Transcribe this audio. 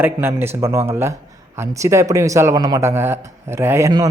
Direct nomination பண்ணுவாங்கல்ல. அன்சிதா எப்படியும் விஷால பண்ண மாட்டாங்க. ரேயன்.